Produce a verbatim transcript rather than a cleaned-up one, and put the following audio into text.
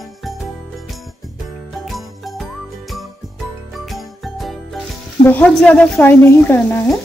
बहुत ज़्यादा फ्राई नहीं करना है।